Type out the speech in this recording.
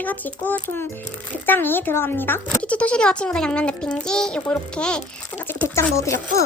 해가지고 좀 100장이 들어갑니다. 키치 토실이와 친구들 양면 wrapping지 요거 이렇게 해가지고 100장 넣어드렸고.